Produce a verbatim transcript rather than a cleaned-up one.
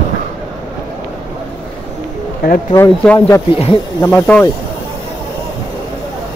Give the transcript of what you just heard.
Electronics Wanjapi na matoy.